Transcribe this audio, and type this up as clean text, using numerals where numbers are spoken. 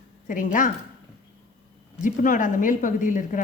சரிங்களா? ஜிப்புனோட அந்த மேல் பகுதியில் இருக்கிற